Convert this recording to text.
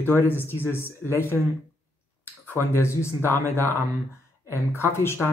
Bedeutet es dieses Lächeln von der süßen Dame da am Kaffeestand?